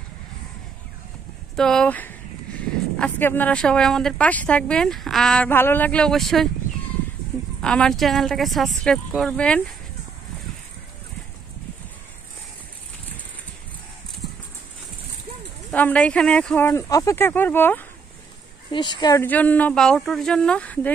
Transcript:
তো আজকে আপনারা সবাই আমাদের পাশে থাকবেন, আর ভালো লাগলে অবশ্যই আমার চ্যানেলটাকে সাবস্ক্রাইব করবেন। তো আমরা এখানে এখন অপেক্ষা করব রিক্সার জন্য বা অটোর জন্য।